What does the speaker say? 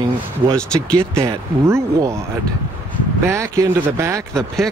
Was to get that root wad back into the back of the